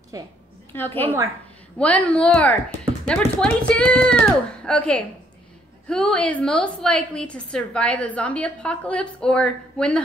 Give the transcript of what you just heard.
Okay. Okay. One more. One more. Number 22. Okay. Who is most likely to survive a zombie apocalypse or win the